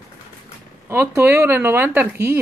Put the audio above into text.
8,90 euro al chilo.